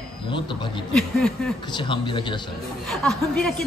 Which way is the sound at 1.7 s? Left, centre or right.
Centre.